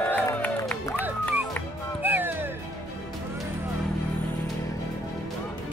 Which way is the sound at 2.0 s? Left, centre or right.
Right.